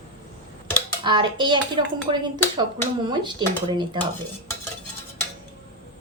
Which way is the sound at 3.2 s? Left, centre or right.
Centre.